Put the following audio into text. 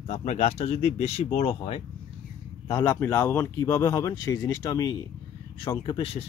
তো আপনার গাছটা যদি বেশি বড় হয় তাহলে আপনি লাভবান কিভাবে হবেন সেই জিনিসটা আমি সংক্ষেপে শেষ।